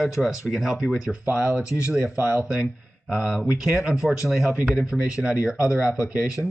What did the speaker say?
Out to us. We can help you with your file. It's usually a file thing. We can't, unfortunately, help you get information out of your other applications.